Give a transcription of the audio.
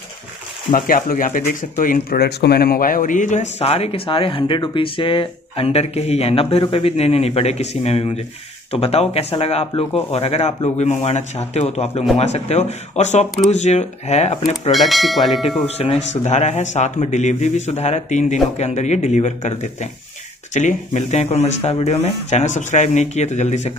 बाकी आप लोग यहाँ पे देख सकते हो इन प्रोडक्ट्स को मैंने मंगवाया और ये जो है सारे के सारे 100 रुपीज़ से अंडर के ही हैं, 90 रुपये भी देने नहीं पड़े किसी में भी मुझे। तो बताओ कैसा लगा आप लोगों को, और अगर आप लोग भी मंगवाना चाहते हो तो आप लोग मंगवा सकते हो। और शॉपक्लूज जो है अपने प्रोडक्ट्स की क्वालिटी को उसने सुधारा है, साथ में डिलीवरी भी सुधारा है, 3 दिनों के अंदर ये डिलीवर कर देते हैं। तो चलिए मिलते हैं एक और मज़ेदार वीडियो में। चैनल सब्सक्राइब नहीं किए तो जल्दी से।